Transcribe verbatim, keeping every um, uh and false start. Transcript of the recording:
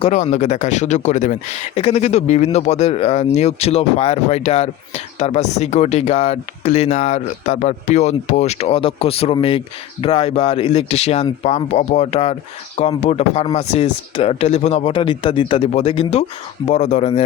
করে অন্যকে দেখার সুযোগ করে দেবেন। এখানে কিন্তু বিভিন্ন পদের নিয়োগ ছিল, ফায়ার ফাইটার, তারপর security guard, cleaner, তারপর পিয়ন পোস্ট, অদক্ষ শ্রমিক, driver, electrician, pump operator, computer pharmacist, telephone operator ইত্যাদি ইত্যাদি পদে কিন্তু বড় ধরনের।